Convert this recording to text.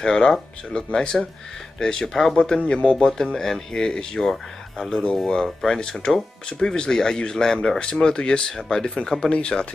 Held up so it looks nicer. There's your power button, your mode button, and here is your little brightness control. So previously I used lamps that are similar to this by different companies. So I think